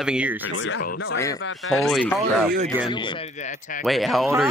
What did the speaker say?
years. Holy crap. You again? Wait, how old are